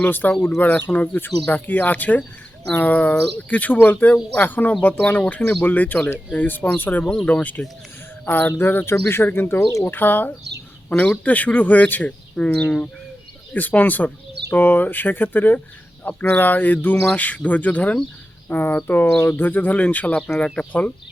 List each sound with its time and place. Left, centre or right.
0.0 s speech: left
7.0 s speech: centre
7.3 s speech: left
10.8 s speech: centre